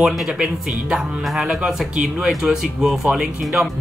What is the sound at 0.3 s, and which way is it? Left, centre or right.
Speech, centre.